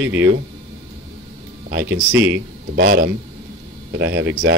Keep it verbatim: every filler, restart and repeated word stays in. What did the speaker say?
Preview, I can see the bottom that I have exactly.